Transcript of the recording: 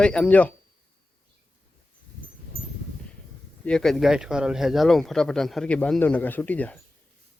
આમ જો, એક જ ગાંઠ વાળા છે. ચાલો, હું ફટાફટ હરખી બાંધો, નકા છૂટી જાય.